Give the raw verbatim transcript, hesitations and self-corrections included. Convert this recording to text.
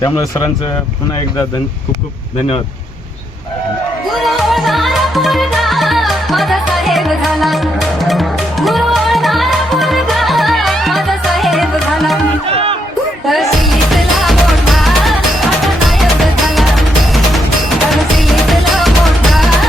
त्यामुळे सरांचं पुन्हा एकदा धन खूप खूप धन्यवाद. गुरु होणार पोरगा माझा साहेब झाला, गुरु होणार पोरगा माझा साहेब झाला, तहसीलीतला मोठा आता नायक झाला, तहसीलीतला मोठा.